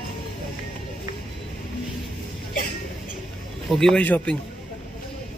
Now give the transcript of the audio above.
होगी भाई शॉपिंग।